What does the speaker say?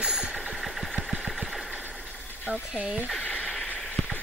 Okay.